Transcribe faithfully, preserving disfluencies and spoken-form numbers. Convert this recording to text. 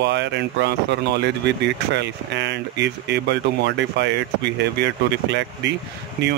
And transfer knowledge with itself and is able to modify its behavior to reflect the new.